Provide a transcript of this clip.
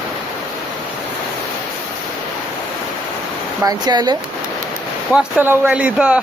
मागचे आले मस्त लावू राहिली इथं.